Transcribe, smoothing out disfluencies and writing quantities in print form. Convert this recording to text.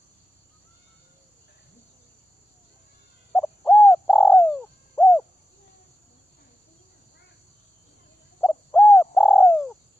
(no speech)